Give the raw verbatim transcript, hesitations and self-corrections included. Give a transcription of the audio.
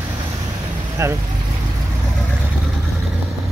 Claro.